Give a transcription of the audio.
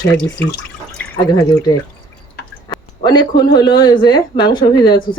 দিছি আগে আগে উঠে। অনেকক্ষণ হলো এই যে মাংস ভিজা।